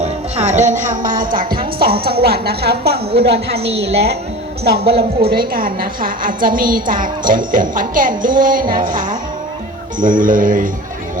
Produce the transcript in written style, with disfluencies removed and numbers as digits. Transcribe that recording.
ค่ะเดินทางมาจากทั้งสองจังหวัดนะคะ ฝั่งอุดรธานีและหนองบัวลำพูด้วยกันนะคะ อาจจะมีจาก ขอนแก่น ขอนแก่นด้วยนะคะ เมืองเลยนะครับ